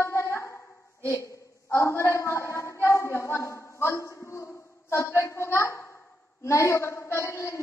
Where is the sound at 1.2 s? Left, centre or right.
Left.